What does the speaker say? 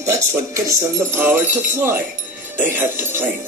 That's what gives them the power to fly. They have to plane.